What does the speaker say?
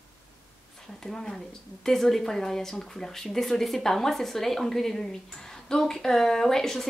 Ça va tellement m'énerver. Désolée pour les variations de couleurs, je suis désolée, c'est pas moi, c'est le soleil, engueulez-le lui. Donc ouais, je sais.